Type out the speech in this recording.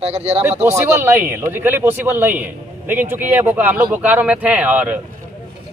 Possible नहीं है, logically possible नहीं है। लेकिन चूंकि ये हम लोग बोकारो में थे और।